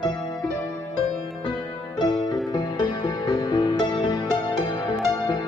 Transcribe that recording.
(no speech)